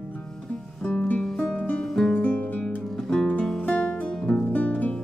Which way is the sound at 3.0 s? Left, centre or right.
Centre.